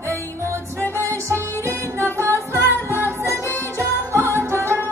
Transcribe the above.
ای مطرب شیرین نفس، هر لحظه می جنبان.